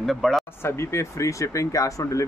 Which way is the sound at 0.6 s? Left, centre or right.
Left.